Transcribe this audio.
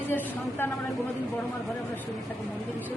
নিজের সন্তান আমরা কোনোদিন বড় মার ঘরে আমরা শুনি তাকে মন্দির হিসেবে।